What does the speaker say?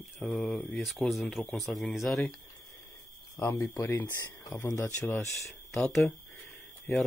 E scos dintr-o consanguinizare, ambii părinți având același tată, iar